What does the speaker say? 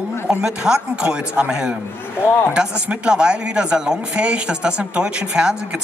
Und mit Hakenkreuz am Helm. Und das ist mittlerweile wieder salonfähig, dass das im deutschen Fernsehen gezeigt